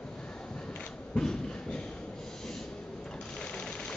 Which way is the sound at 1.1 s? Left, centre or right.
Centre.